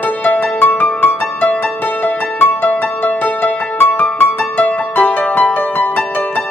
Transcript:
(no speech)